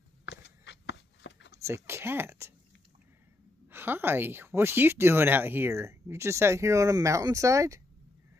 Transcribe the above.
It's a cat. Hi, what are you doing out here? You're just out here on a mountainside?